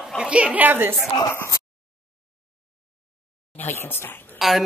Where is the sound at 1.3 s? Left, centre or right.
Left.